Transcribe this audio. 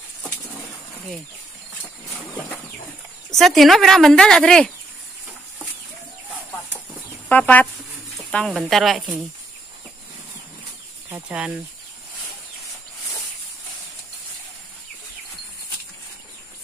Oke. Sedina pirang bentar tak, Dre? Papat. Tang bentar kayak gini. Jajan.